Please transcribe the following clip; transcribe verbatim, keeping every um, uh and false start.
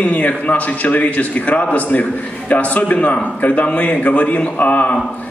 Наших человеческих, радостных, и особенно, когда мы говорим о